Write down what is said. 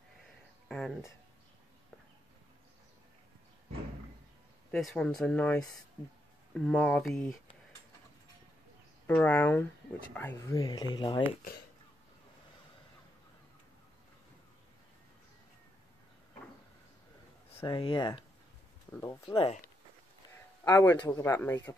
And this one's a nice mauvey brown, which I really like. So yeah, lovely. I won't talk about makeup.